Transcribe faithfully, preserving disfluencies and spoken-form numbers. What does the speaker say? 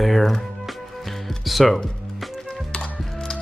There. So.